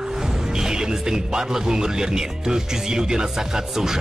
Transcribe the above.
Еліміздің барлық өңірлерінен 450-ден аса қатысушы.